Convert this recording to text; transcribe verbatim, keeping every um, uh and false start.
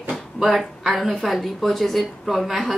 But I don't know if I'll repurchase it. Probably my husband.